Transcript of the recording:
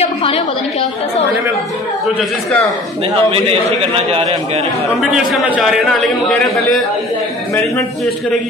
अब खाने में पता नहीं क्या कैसा खाने में जो जजेस का नहीं, हम भी टेस्ट ही करना चाह रहे हैं, हम कह रहे हैं। हम भी टेस्ट करना चाह रहे हैं ना, लेकिन वो कह रहे हैं पहले मैनेजमेंट टेस्ट करेगी।